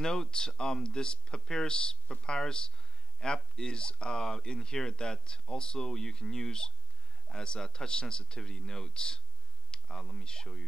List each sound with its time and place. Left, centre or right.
0.0 s speech: centre